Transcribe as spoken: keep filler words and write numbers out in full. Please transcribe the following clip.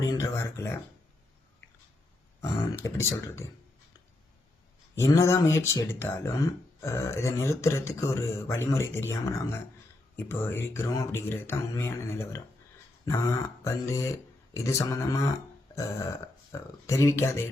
அப்படின்ற வாரத்தில் எப்படி சொல்கிறது, என்னதான் முயற்சி எடுத்தாலும் இதை நிறுத்துறதுக்கு ஒரு வழிமுறை தெரியாமல் நாங்கள் இப்போ இருக்கிறோம் அப்படிங்கிறது தான் உண்மையான நிலவரம். நான் வந்து இது சம்மந்தமாக தெரிவிக்காத.